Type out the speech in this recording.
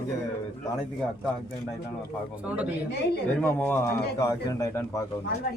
இங்கே தானத்துக்கு அக்கா ஆக்சிடென்ட் ஆகிட்டான்னு பார்க்க வந்தோம். பெரியம்மா அம்மாவா அக்கா ஆக்சிடென்ட் ஆகிட்டான்னு பார்க்க வந்தோம்.